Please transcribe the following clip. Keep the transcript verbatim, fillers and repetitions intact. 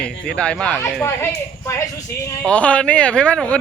เสียดายมากเลย ปล่อยให้ปล่อยให้สูสีไง อ๋อเนี่ยพี่แม่นบอกว่า